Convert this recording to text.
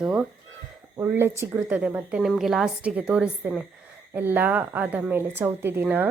ಒಳ್ಳೆ ಚಿಗುರುತ್ತದೆ. ಮತ್ತು ನಿಮಗೆ ಲಾಸ್ಟಿಗೆ ತೋರಿಸ್ತೇನೆ ಎಲ್ಲ ಆದ ಮೇಲೆ ಚೌತಿ ದಿನ.